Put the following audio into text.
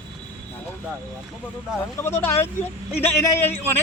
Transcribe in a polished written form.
બહુ ડાયો, આટલો બધો ડાયો. આટલો બધો ડાયો જ છે. એના.